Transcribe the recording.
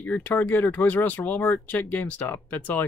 Your Target or Toys R Us or Walmart, check GameStop. That's all I